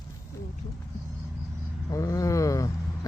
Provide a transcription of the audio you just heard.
เออ